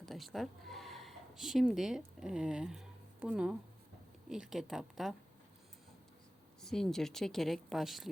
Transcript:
Arkadaşlar. Şimdi bunu ilk etapta zincir çekerek başlıyorum.